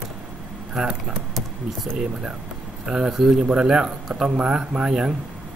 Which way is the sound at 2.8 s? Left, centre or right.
Centre.